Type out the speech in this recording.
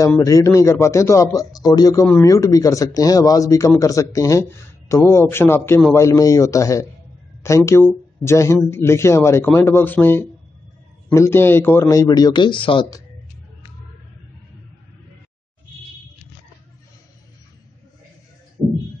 हम रीड नहीं कर पाते हैं, तो आप ऑडियो को म्यूट भी कर सकते हैं, आवाज़ भी कम कर सकते हैं, तो वो ऑप्शन आपके मोबाइल में ही होता है। Thank you, जय हिंद। लिखिए हमारे कमेंट बॉक्स में। मिलते हैं एक और नई वीडियो के साथ।